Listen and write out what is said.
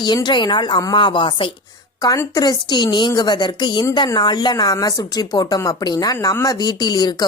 இன்றைய நாள் அமாவாசை. கண் திருஷ்டி நீங்குவதற்கு இந்த நாள்ல நாம சுற்றி போட்டோம் அப்படின்னா நம்ம வீட்டில் இருக்க.